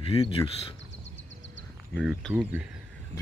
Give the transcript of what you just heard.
Vídeos no YouTube.